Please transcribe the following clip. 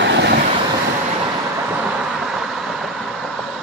(no speech)